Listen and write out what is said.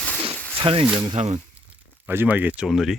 산행 영상은 마지막이겠죠, 오늘이.